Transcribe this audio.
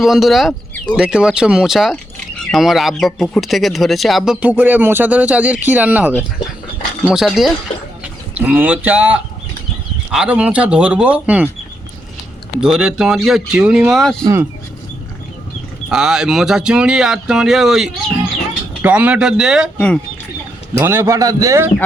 বন্ধুরা দেখতে পাচ্ছ মোচা আমার আব্বা পুকুর থেকে ধরেছে। আব্বা পুকুরে মোচা ধরেছে, আজকের কি রান্না হবে মোচা দিয়ে? মোচা আরো মোচা ধরবো, ধরে তোমার গিয়ে চিংড়ি মাছ আর মোচা চিংড়ি আর তোমার গিয়ে ওই টমেটো দে, ধনে পাতা দে।